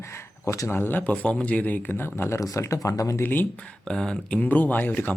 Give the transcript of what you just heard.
കുറച്ച് നല്ല പെർഫോം ചെയ്തേക്കുന്ന, നല്ല റിസൾട്ട് ഫണ്ടമെന്റലിയും ഇമ്പ്രൂവ് ആയ ഒരു.